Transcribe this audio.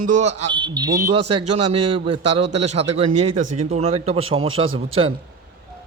বন্ধু আছে একজন, আমি তারও তাহলে সাথে করে নিয়ে আইতাছি, কিন্তু ওনার একটু আবার সমস্যা আছে, বুঝছেন?